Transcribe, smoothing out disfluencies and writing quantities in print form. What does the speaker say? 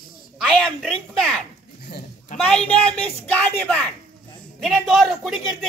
I am drink man. My name is Kandiban. தினந்தோறும் குடிக்கிறது.